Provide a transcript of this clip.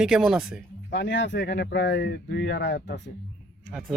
কেমন আছে? পানি আছে এখানে প্রায় 2-2.5 হাত আছে। আচ্ছা।